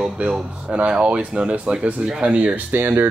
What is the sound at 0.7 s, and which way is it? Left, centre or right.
Speech, right.